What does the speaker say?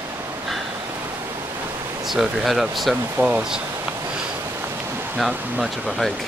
So if you're headed up Seven Falls, not much of a hike.